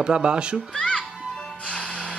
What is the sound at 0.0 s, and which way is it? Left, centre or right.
Speech, right.